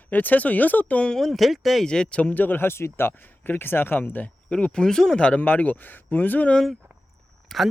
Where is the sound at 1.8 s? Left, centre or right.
Centre; by 4.3 s left.